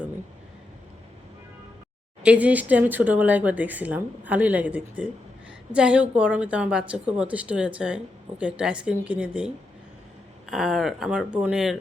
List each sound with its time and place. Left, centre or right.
2.2 s a woman's voice: centre